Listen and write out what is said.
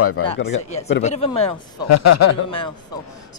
Got to get yeah, it's a bit of a mouthful. Bit of a mouthful.